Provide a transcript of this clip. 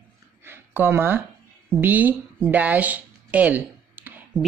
comma B dash L.